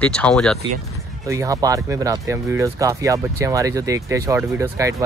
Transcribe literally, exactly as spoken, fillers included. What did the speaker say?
छाँव हो जाती है। तो यहाँ पार्क में बनाते हैं हम वीडियोस। काफ़ी आप बच्चे हमारे जो देखते हैं short videos kite.